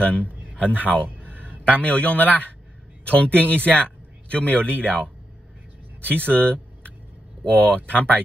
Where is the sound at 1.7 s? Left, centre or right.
Left.